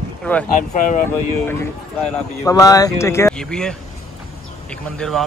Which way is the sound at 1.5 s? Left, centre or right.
Centre.